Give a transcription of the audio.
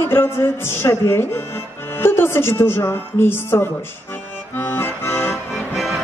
Drodzy, Trzebień to dosyć duża miejscowość.